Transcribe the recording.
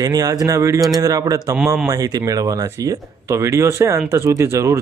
તેની આજના વિડીયોની અંદર આપણે તમામ માહિતી મેળવવાના છીએ, તો વિડીયો છે અંત સુધી જરૂર.